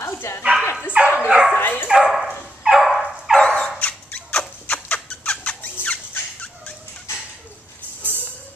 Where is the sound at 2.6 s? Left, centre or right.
Centre.